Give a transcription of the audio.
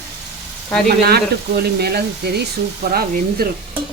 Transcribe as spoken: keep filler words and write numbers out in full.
கறி. நாட்டுக்கோழி மிளகு கறி சூப்பராக வெந்துடும்.